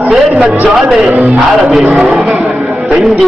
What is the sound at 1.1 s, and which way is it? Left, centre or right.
Speech, right.